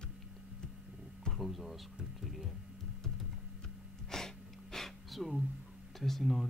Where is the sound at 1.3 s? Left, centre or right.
Centre.